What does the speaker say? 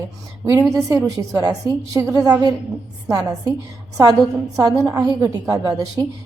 विनवितसे ऋषीश्वरासी, शीघ्र जावे स्नानासी, साधन आहे घटिका द्वादशी.